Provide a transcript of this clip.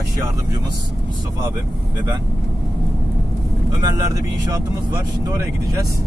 Yardımcımız Mustafa abim ve ben. Ömerler'de bir inşaatımız var. Şimdi oraya gideceğiz.